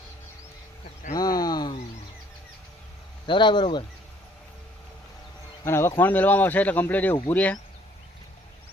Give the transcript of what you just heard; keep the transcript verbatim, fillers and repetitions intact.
હા, જવરાય બરોબર. અને હવે ખોણ મેળવામાં આવશે એટલે કમ્પ્લીટ એ ઊભું રહે.